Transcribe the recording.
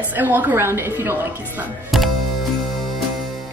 And walk around it if you don't want to kiss them.